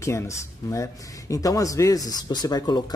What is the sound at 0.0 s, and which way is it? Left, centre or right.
A man's voice, centre.